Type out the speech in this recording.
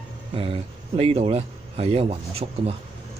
呢度咧係一個勻速噶嘛。